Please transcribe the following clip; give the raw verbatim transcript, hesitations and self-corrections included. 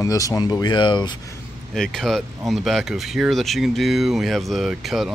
On this one, but we have a cut on the back of here that you can do. We have the cut